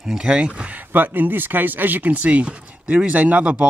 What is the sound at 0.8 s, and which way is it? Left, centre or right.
Speech, right.